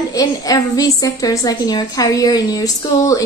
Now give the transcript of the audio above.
In every sectors, like in your career, in your school,